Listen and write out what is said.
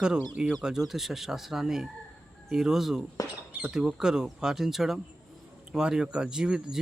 ఒక్కరు ఈ యొక్క జ్యోతిష శాస్త్రాన్ని ఈరోజు ప్రతి ఒక్కరూ పాటించడం వారి యొక్క.